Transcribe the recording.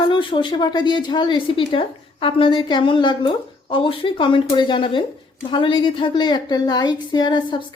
আলু সর্ষে বাটা দিয়ে ঝাল রেসিপিটা আপনাদের কেমন লাগলো অবশ্যই কমেন্ট করে জানাবেন। ভালো লেগে থাকলে একটা লাইক, শেয়ার আর সাবস্ক্রাইব।